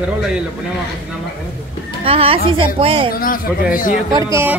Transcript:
Y lo ponemos a cocinar más con esto. Ajá, sí se puede. Porque sí, porque